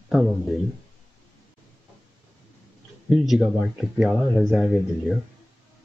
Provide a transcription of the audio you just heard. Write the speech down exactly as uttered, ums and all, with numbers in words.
Tamam diyelim. yüz gigabaytlık bir alan rezerve ediliyor.